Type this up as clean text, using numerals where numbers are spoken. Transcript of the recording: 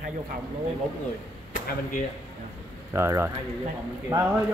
Hai vô phòng luôn. Bốn người, hai bên kia. Rồi rồi. Hai người vô phòng bên kia. Ba ơi.